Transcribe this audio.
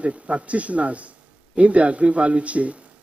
The practitioners in the agri value chain.